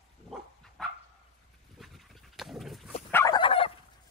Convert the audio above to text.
(no speech)